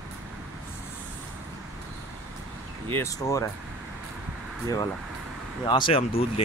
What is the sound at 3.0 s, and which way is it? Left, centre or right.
Speech, centre.